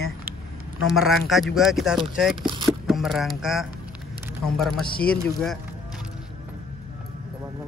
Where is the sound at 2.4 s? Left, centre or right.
Centre.